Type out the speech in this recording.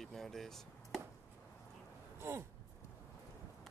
Nowadays.